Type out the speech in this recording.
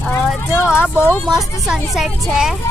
જો આ બહુ મસ્ત સનસેટ છે.